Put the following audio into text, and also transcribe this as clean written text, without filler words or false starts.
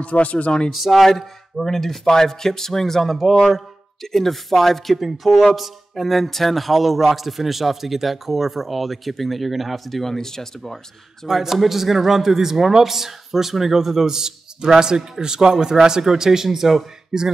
Thrusters on each side. We're gonna do 5 kip swings on the bar, into 5 kipping pull-ups, and then 10 hollow rocks to finish off to get that core for all the kipping that you're gonna have to do on these chest to bars. All right, so Mitch is gonna run through these warm-ups. First, we're gonna go through those thoracic or squat with thoracic rotation. So he's gonna